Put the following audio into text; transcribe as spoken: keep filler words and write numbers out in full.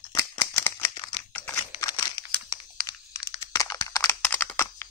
(no speech)